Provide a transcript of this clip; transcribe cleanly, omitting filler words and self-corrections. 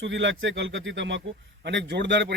સુધી લાગશે કલકત્તી તમાકુ અને એક જોરદાર.